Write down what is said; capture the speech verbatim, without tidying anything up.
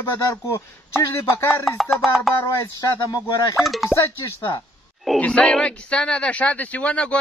به درکو. چیش دی په کار دي ته بار بار وایې چې شاته مه ګوره، اخر کیسه چیش ده؟ کیسه یوه کیسه نه ده، شاته چې ونه.